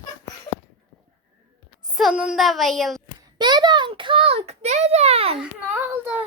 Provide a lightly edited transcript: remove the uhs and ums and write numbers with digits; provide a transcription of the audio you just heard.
Sonunda bayıldım. Beren kalk Beren. Ne oldu?